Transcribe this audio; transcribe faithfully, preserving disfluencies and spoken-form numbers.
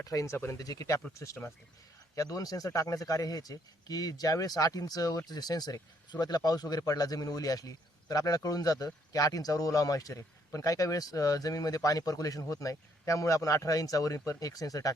अठरा इंचापर्यंत जे की टॅपरूट सिस्टम असते. या दोन सेन्सर टाकण्याचं कार्य हेच आहे की ज्यावेळेस आठ इंचवरचं जे सेन्सर आहे, सुरुवातीला पाऊस वगैरे पडला, जमीन ओली असली तर आपल्याला कळून जातं की आठ इंचावर ओलावा मॉइश्चर आहे. पण काही काही वेळेस अ, जमीनमध्ये पाणी पर्क्युलेशन होत नाही, त्यामुळे आपण अठरा इंचावर पण एक सेन्सर टाक.